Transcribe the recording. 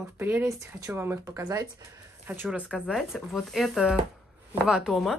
Прелесть, хочу вам их показать, хочу рассказать. Вот это два тома.